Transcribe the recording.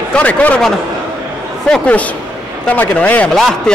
Kari Korvan Focus. Tämäkin on EM-lähtiä.